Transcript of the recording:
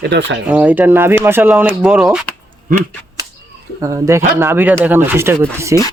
এটাও সাহিওয়াল। এটার নাভি মাশাআল্লাহ অনেক বড়। দেখেন নাভিটা দেখানোর চেষ্টা করতেছি।